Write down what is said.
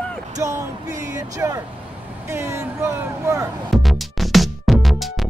Don't be a jerk in road work.